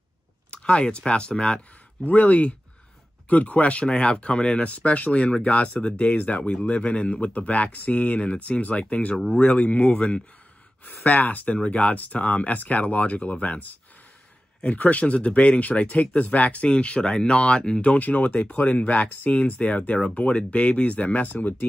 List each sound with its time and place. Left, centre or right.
0.5 s speech: left
2.0 s speech: left
14.8 s speech: left
17.9 s speech: left